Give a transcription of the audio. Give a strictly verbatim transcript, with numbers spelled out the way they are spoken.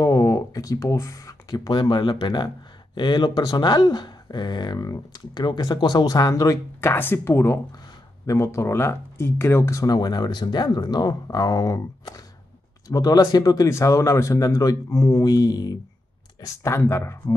Equipos que pueden valer la pena. En lo personal, eh, creo que esta cosa usa Android casi puro de Motorola y creo que es una buena versión de Android, ¿no? Um, Motorola siempre ha utilizado una versión de Android muy estándar,